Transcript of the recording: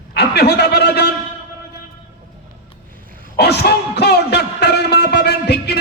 আপনি হোদাপাড়া যান, অসংখ্য ডাক্তারের মা পাবেন, ঠিক কিনা?